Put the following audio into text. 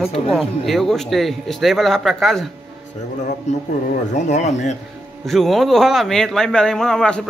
Muito bom, eu gostei. Esse daí vai levar pra casa? Esse aí eu vou levar pro meu coroa, João do Rolamento. João do Rolamento, lá em Belém. Manda um abraço.